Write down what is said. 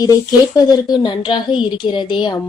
இதை கேட்பதற்கு நன்றாக இருக்கிறதே அம்மா.